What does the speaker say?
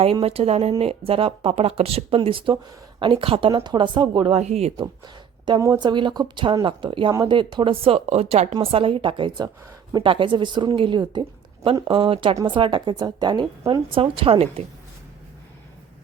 डाळिंबाच्या दाण्याने जरा पापड आकर्षक पण दिसतो आणि खाताना थोडासा गोडवाही येतो, त्यामुळं चवीला खूप छान लागतं. यामध्ये थोडंसं चाट मसालाही टाकायचं. मी टाकायचं विसरून गेली होती, पण चाट मसाला टाकायचा, त्याने पण चव छान येते.